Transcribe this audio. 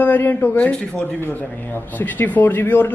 Variant हो गए? 64 GB version है ये आपका। 64 GB। और।